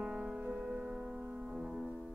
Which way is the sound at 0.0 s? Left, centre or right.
Centre.